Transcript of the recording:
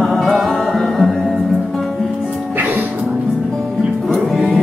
You put me.